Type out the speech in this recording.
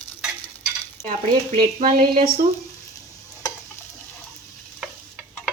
આપણે એક પ્લેટમાં લઈ લેશું.